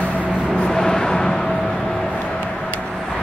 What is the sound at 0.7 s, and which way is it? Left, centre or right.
Vehicle, centre.